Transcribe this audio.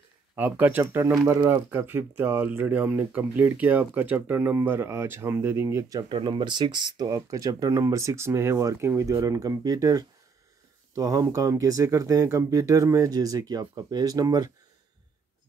आपका chapter number आपका fifth already हमने कंप्लीट किया आपका चैप्टर नंबर। आज हम दे देंगे चैप्टर नंबर 6। तो आपका चैप्टर नंबर 6 में है working with your own computer। तो हम काम कैसे करते हैं कंप्यूटर में, जैसे कि आपका पेज नंबर।